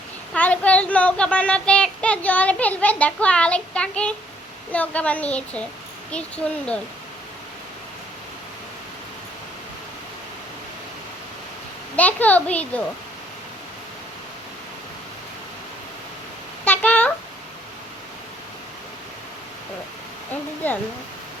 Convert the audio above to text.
ভালো করে নৌকা বানাতে একটা জলে ফেলবে। দেখো আরেকটাকে নৌকা বানিয়েছে, কি সুন্দর। দেখো ভিডিও, তাকাও। এটা জানো।